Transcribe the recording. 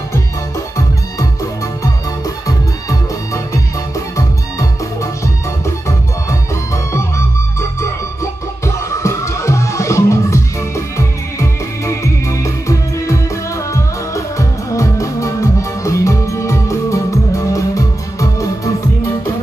(no speech)